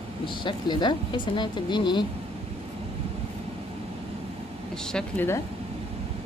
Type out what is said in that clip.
بالشكل ده، بحيث انها تديني إيه الشكل ده.